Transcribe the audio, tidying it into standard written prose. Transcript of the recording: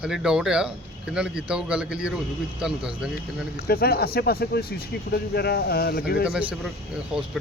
ہلے ڈاؤٹ آ کیہناں نے کیتا، اوہ گل کلیئر ہو جو گی، تہانوں دس داں گے کیہناں نے کیتا۔ تے سر، آسے پاسے کوئی سی سی ٹی وی فوٹیج وغیرہ لگے ہوئے ہلے تاں میں سی؟ صرف ہسپتال۔